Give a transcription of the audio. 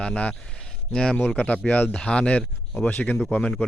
না মূল কাটা পেঁয়াজ ধানের, অবশ্যই কিন্তু কমেন্ট করে।